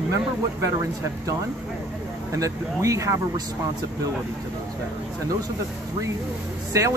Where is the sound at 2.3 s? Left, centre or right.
Right.